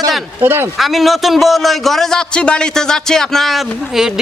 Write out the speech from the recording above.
দেন। আমি নতুন বউ লই ঘরে যাচ্ছি, বাড়িতে যাচ্ছি, আপনার।